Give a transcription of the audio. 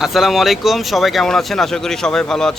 আসসালামু আলাইকুম, সবাই কেমন আছেন? আশা করি সবাই ভালো আছেন।